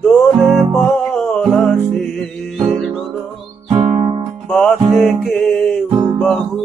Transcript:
দোলে পলাশের নোলক, বাঁধে কেউ বাহু।